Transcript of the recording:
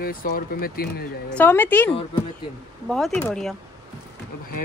100 रुपये में 3 मिल जाएगा। 100 में 3? 100 रुपये में 3। बहुत ही बढ़िया। अब।